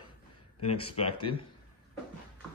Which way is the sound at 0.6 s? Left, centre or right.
Centre.